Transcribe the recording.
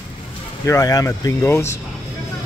Here I am at Bingo's.